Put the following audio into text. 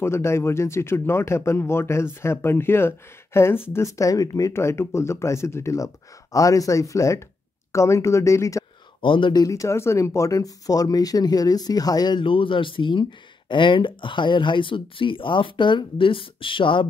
For the divergence, it should not happen what has happened here. Hence, this time it may try to pull the prices little up. RSI flat. Coming to the daily chart. On the daily charts, an important formation here is, see, higher lows are seen and higher highs. So see, after this sharp